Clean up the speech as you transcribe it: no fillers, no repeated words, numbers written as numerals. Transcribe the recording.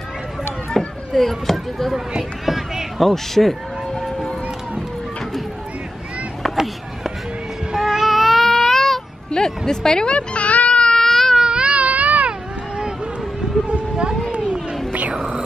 Te digo, but she just doesn't want to eat. Oh shit. Look, the spider web.